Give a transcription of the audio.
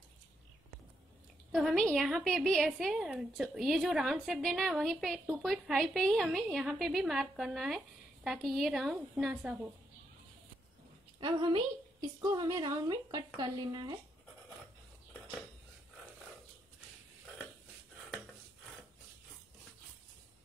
तो हमें यहाँ पे भी ऐसे ये जो राउंड शेप देना है वहीं पे 2.5 पे ही हमें यहाँ पे भी मार्क करना है ताकि ये राउंड इतना सा हो। अब हमें इसको राउंड में कट कर लेना है।